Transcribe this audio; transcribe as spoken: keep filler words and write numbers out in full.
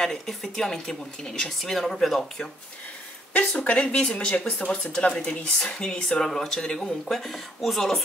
Effettivamente i punti neri, cioè si vedono proprio ad occhio. Per struccare il viso invece, questo forse già l'avrete visto, visto, però ve lo faccio vedere comunque, uso lo